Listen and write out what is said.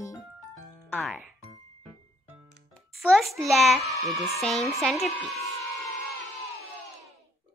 R. First layer with the same centerpiece.